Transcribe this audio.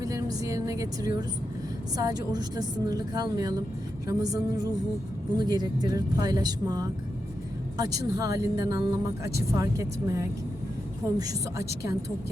Görevlerimizi yerine getiriyoruz. Sadece oruçla sınırlı kalmayalım. Ramazan'ın ruhu bunu gerektirir. Paylaşmak, açın halinden anlamak, açı fark etmek, komşusu açken tok.